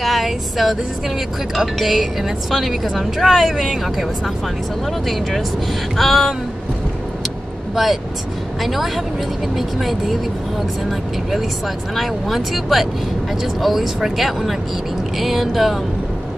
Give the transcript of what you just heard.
Guys, so this is gonna be a quick update, and it's funny because I'm driving. Okay, well, it's not funny, it's a little dangerous. But I know I haven't really been making my daily vlogs, and like it really sucks, and I want to, but I just always forget when I'm eating. And